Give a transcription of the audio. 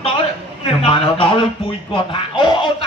ដល់ ខ្ញុំបានដល់ពុយគាត់ថាអូអូ។